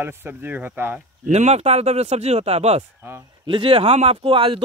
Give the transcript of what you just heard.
सब्जी होता है। नमक डाल दो सब्जी होता है बस। हाँ। लीजिए, हम आपको आज।